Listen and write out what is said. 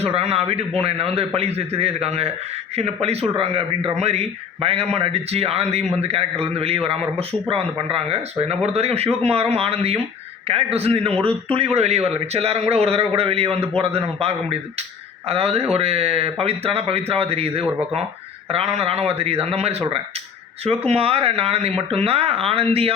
சொல்கிறாங்க, நான் வீட்டுக்கு போகணும், என்னை வந்து பழி சேர்த்துட்டே இருக்காங்க, என்னை பழி சொல்கிறாங்க அப்படின்ற மாதிரி பயங்கரமாக நடித்து ஆனந்தியும் வந்து கேரக்டர்லேருந்து வெளியே வராமல் ரொம்ப சூப்பராக வந்து பண்ணுறாங்க. ஸோ என்னை பொறுத்த வரைக்கும் சிவகுமாரும் ஆனந்தியும் கேரக்டர்ஸ் வந்து இன்னும் ஒரு துளி கூட வெளியே வரல. மிச்சம் எல்லாரும் கூட ஒரு தடவை கூட வெளியே வந்து போகிறது நம்ம பார்க்க முடியுது. அதாவது ஒரு பவித்ரானா பவித்ராவாக தெரியுது ஒரு பக்கம், ராணவனா ராணவா தெரியுது, அந்த மாதிரி சொல்கிறேன். சிவகுமார் அண்ட் ஆனந்தி மட்டும்தான் ஆனந்தியா.